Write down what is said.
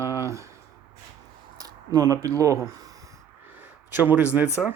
Ну, на підлогу. В чому різниця?